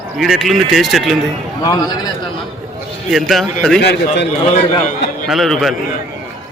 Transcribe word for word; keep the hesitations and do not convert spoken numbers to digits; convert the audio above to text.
ఈడ ఎట్లుంది? టేస్ట్ ఎట్లుంది? ఎంత అది? నలభై రూపాయలు.